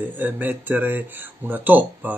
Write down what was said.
Mettere una toppa.